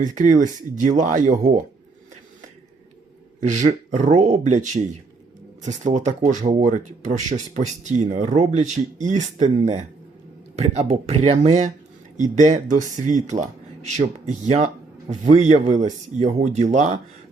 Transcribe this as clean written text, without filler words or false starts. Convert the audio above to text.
Відкрились діла його. Ж роблячий, це слово також говорить про щось постійно, роблячи істинне або пряме, іде до світла, щоб виявились його діла.